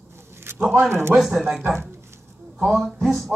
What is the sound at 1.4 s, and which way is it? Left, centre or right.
Speech, centre.